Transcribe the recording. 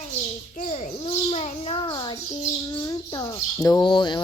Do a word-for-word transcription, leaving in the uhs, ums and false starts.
ตื้อนุ่มนอดิมโต โดย.